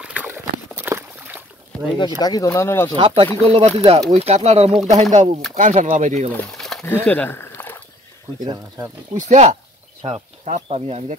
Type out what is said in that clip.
সাপটা কি করলো বাতিজা, ওই কাতলাটার মুখ দেখাইন দা কানসাটা বাইরে গেল। কুইছা সাপ সাপ আমি।